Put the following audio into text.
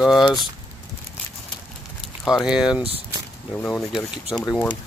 Gauze, hot hands. Never know when you got to keep somebody warm.